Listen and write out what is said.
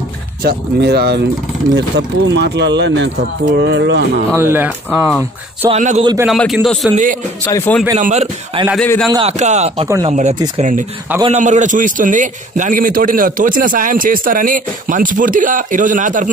మీరు తప్పు మాట్లాడాల, నేను తప్పు. సో అన్న Google pay number కింద వస్తుంది, sorry PhonePe number. And అదే విధంగా అక్క అకౌంట్ నంబర్ తీసుకురండి, అకౌంట్ నంబర్ కూడా చూపిస్తుంది. దానికి మీ తోచిన సహాయం చేస్తారని మనస్ఫూర్తిగా ఈరోజు నా తరఫున.